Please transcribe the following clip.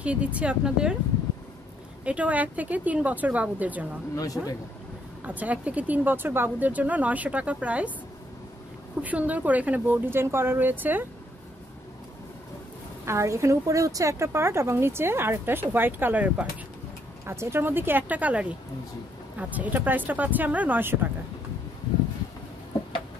দেখিয়ে দিচ্ছি আপনাদের। এটাও 1 থেকে 3 বছর বাবুদের জন্য 900 টাকা। আচ্ছা, 1 থেকে 3 বছর বাবুদের জন্য 900 টাকা প্রাইস। খুব সুন্দর করে এখানে বউ ডিজাইন করা রয়েছে। আর এখানে উপরে হচ্ছে একটা পার্ট এবং নিচে আরেকটা হোয়াইট কালারের পার্ট। আচ্ছা, এটার মধ্যে কি একটা কালারই? আচ্ছা, এটা প্রাইসটা পাচ্ছি আমরা 900 টাকা।